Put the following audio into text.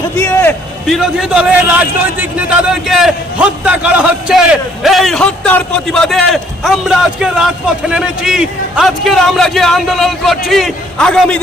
দিয়ে বিরোধী দলের রাজনৈতিক নেতাদেরকে হত্যা করা হচ্ছে। এই হত্যার প্রতিবাদে আমরা আজকে রাজপথে নেমেছি। আজকের আমরা যে আন্দোলন করছি, আগামী।